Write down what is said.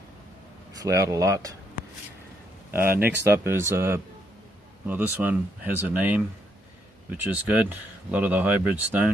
Flowered a lot. Next up is, well, this one has a name, which is good. A lot of the hybrids don't.